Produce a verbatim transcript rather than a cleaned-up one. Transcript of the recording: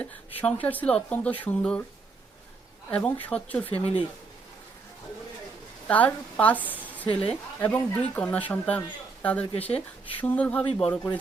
সংসার ছিল অত্যন্ত সুন্দর এবং সচ্ছল ফ্যামিলি। তার পাঁচ ছেলে এবং দুই কন্যা সন্তান, তাদেরকে সে সুন্দরভাবেই বড় করে।